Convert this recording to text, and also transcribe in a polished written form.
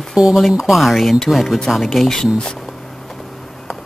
Formal inquiry into Edwards' allegations.